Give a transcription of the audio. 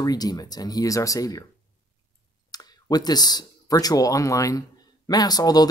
Redeem it, and he is our Savior. With this virtual online Mass, although